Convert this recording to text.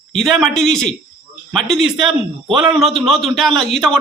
ఇదే మట్టి తీస్తే కోలల లోతు ఉంటే అలా ఈత.